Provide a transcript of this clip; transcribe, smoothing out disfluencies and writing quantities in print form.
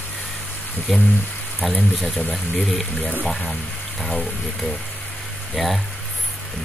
Mungkin kalian bisa coba sendiri biar paham, tahu gitu ya.